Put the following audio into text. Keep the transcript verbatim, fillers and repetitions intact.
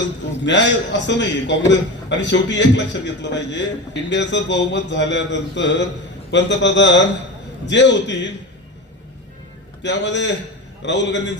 न्याय असं नाही काँग्रेस. आणि शेवटी एक लक्षात घेतलं पाहिजे, इंडियाचं बहुमत झाल्यानंतर पंतप्रधान जे होतील त्यामध्ये राहुल गांधी.